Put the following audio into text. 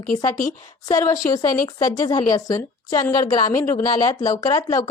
साठी सर्व शिवसैनिक सज्ज झाले असून चंदगड ग्रामीण रुग्णालयात लवकरात लवकर.